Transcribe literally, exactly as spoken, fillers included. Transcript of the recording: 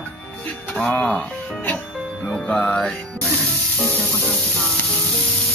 ああ、了解。塩コショウします。